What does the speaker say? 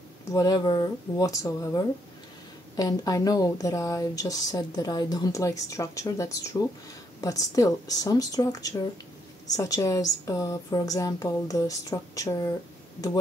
whatever whatsoever. And I know that I just said that I don't like structure, that's true, but still, some structure, such as, for example, the structure, the